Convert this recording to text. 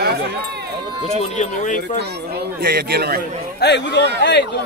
What you want to give him the ring first? Yeah, get in the ring. Hey, we going. Hey, the